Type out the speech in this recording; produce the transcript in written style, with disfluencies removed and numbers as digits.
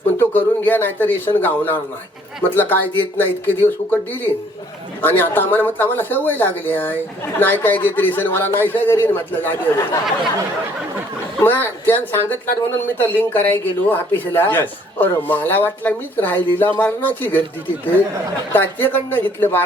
पण तो करून घ्या, नाही तर रेशन गावणार नाही. म्हटलं काय देत नाही, इतके दिवस फुकट दिली आणि आता आम्हाला म्हटलं आम्हाला सवय लागली आहे, नाही काय देत रेशनवाला, नाही घरी म्हटलं जागेवर. मग त्यानं सांगितलं म्हणून मी तर लिंक करायला गेलो ऑफिसला. अरे मला वाटलं मीच राहिलेला, मरणाची गर्दी तिथे. त्याच्याकडनं घेतलं.